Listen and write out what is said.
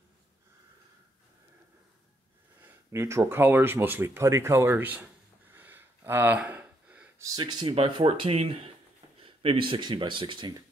Neutral colors, mostly putty colors. 16 by 14, maybe 16 by 16.